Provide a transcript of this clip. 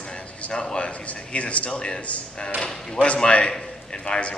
He's not was, he's a still is. He was my advisor.